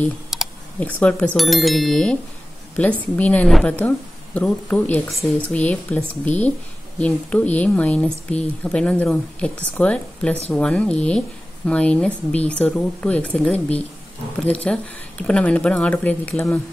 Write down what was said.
X square plus ஒன்றுங்கிறது ஏ plus பின்னா என்ன பார்த்தோம்? Root two x. So a plus b into a minus b. அப்போ என்ன வந்துடும்? X square plus one a minus b. So root two எக்ஸுங்கிறது B. புரிஞ்சிச்சா? இப்போ நம்ம என்ன பண்ணோம்? ஆர்டர் பண்ணி எழுதிக்கலாமா?